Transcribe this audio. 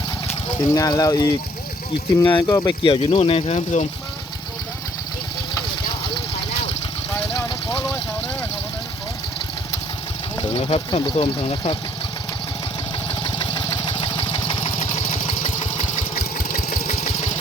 ทีมงานเราอีกทีมงานก็ไปเกี่ยวอยู่นู่นนะท่านผู้ชม ไปแล้วนะขอลอยเขาเนี่ยเขามาได้ขอ ถึงแล้วครับท่านผู้ชมถึงแล้วครับ